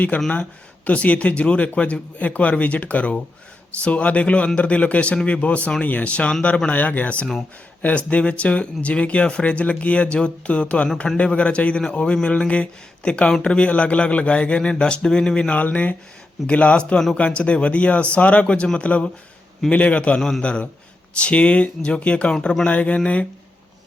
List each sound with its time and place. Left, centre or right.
0.1 s a man's voice: left
15.6 s speech: left
20.1 s a man's voice: centre
22.7 s speech: left